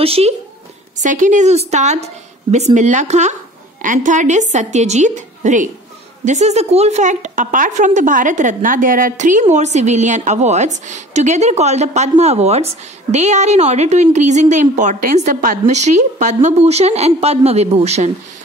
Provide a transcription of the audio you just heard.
Joshi, second is Ustad Bismillah Khan, and third is Satyajit Ray. This is the cool fact. Apart from the Bharat Ratna, there are three more civilian awards, together called the Padma Awards. They are in order to increasing the importance the Padma Shri, Padma Bhushan and Padma Vibhushan.